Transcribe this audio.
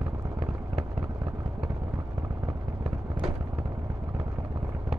(no speech)